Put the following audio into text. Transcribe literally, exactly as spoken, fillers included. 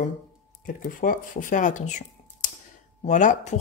Quelquefois, faut faire attention. Voilà pour